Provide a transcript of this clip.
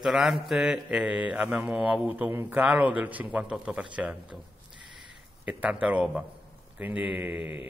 Ristorante abbiamo avuto un calo del 58% e tanta roba, quindi.